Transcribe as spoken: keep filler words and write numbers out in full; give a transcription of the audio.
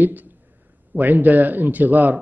وعند انتظار.